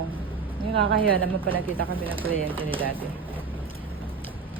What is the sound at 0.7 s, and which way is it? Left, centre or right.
Speech, right.